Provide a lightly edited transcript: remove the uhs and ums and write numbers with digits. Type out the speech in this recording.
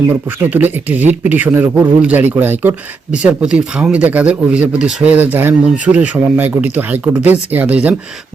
প্রশ্ন তুলে একটি রিট পিটিশনের ওপর রুল জারি করে হাইকোর্ট। বিচারপতি ফাহমিদা কাদের ও বিচারপতি সৈয়দা জাহান মনসুরের সমন্বয়ে গঠিত high court bench এ আদেশ দেন।